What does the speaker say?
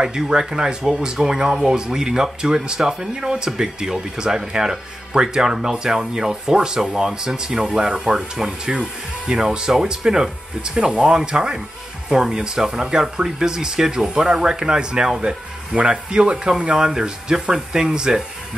I do recognize what was going on, what was leading up to it and stuff. And, you know, it's a big deal because I haven't had a breakdown or meltdown, you know, for so long since, you know, the latter part of 22, you know, so it's been a long time for me and stuff. And I've got a pretty busy schedule, but I recognize now that when I feel it coming on, there's different things that